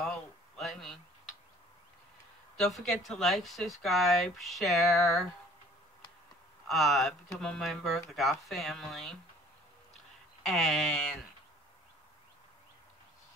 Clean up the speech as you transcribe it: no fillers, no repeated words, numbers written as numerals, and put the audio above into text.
Lightning. Don't forget to like, subscribe, share, become a member of the Goth family, and